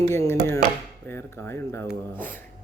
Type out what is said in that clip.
എങ്ങനെയാണ് വേറെ കായ ഉണ്ടാവുക?